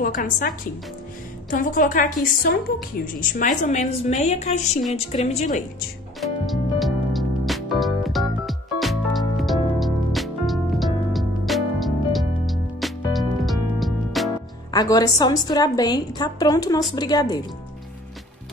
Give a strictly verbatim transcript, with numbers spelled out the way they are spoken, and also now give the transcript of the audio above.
Colocar no saquinho. Então, vou colocar aqui só um pouquinho, gente, mais ou menos meia caixinha de creme de leite. Agora é só misturar bem e tá pronto o nosso brigadeiro.